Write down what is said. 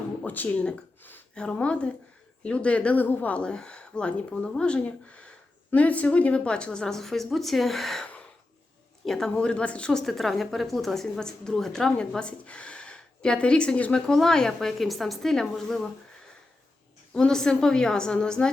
Очільник громади. Люди делегували владні повноваження. Ну і от сьогодні ви бачили зразу в Фейсбуці, я там говорю 26 травня, переплуталась, він 22 травня, 25 рік, сьогодні ж Миколая, по якимсь там стилям, можливо, воно з цим пов'язано.